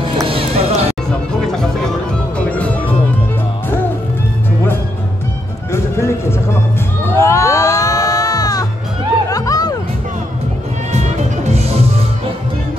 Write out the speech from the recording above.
고개 잠깐 숙여볼래? 고개 잠깐 숙여볼래? 뭐야? 여기서 필리케 잠깐만. 와!